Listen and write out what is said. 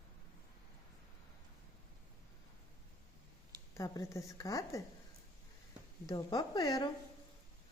Та притискати до паперу.